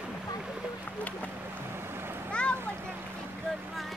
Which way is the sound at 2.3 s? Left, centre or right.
Centre.